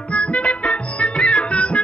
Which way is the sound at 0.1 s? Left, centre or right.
Left.